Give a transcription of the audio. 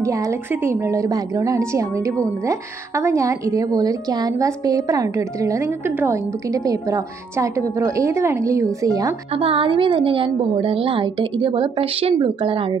Galaxy തീമിലുള്ള ഒരു ബാക്ക്ഗ്രൗണ്ടാണ് ചെയ്യാൻ വേണ്ടി പോകുന്നത്. അപ്പോൾ ഞാൻ ഇതേപോലെ ഒരു ക്യാൻവാസ് പേപ്പറാണ് കേട്ടോ എടുത്തിട്ടുള്ളത്. നിങ്ങൾക്ക് ഡ്രോയിങ് ബുക്കിന്റെ പേപ്പറോ ചാർട്ട് പേപ്പറോ ഏത് വേണമെങ്കിലും യൂസ് ചെയ്യാം. അപ്പോൾ ആദ്യമേ തന്നെ ഞാൻ ബോർഡറിലായിട്ട് ഇതേപോലെ പ്രഷ്യൻ ബ്ലൂ കളറാണ്.